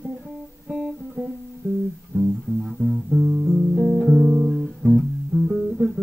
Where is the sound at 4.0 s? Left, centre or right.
Centre.